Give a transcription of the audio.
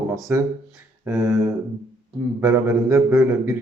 Olması, beraberinde böyle bir.